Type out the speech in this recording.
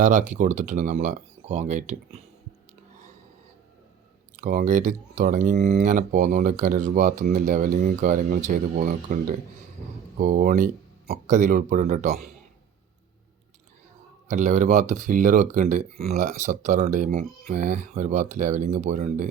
തയ്യാറാക്കി കൊടുത്തിട്ടുണ്ട് നമ്മളെ കോൺക്രീറ്റ്. കോൺക്രീറ്റ് തുടങ്ങി ഇങ്ങനെ പോന്നുകൊണ്ടിരിക്കാൻ ഒരു ഭാഗത്തുനിന്ന് ലെവലിങ്ങും കാര്യങ്ങളും ചെയ്ത് പോകുന്നൊക്കെയുണ്ട്. കോണി ഒക്കെ ഇതിൽ ഉൾപ്പെടുന്നുണ്ട് കേട്ടോ. അല്ല, ഒരു ഭാഗത്ത് ഫില്ലർ വെക്കുന്നുണ്ട് നമ്മളെ സത്താറും ടീമും. ഒരു ഭാഗത്ത് ലെവലിങ് പോരുന്നുണ്ട്.